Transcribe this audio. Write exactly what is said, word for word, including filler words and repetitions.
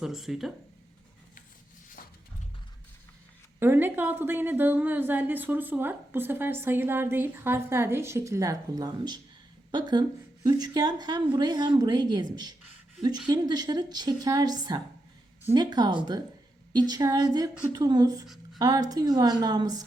Sorusuydu. Örnek altıda yine dağılma özelliği sorusu var. Bu sefer sayılar değil, harfler değil, şekiller kullanmış. Bakın üçgen hem burayı hem burayı gezmiş. Üçgeni dışarı çekersem ne kaldı? İçeride kutumuz artı yuvarlağımız.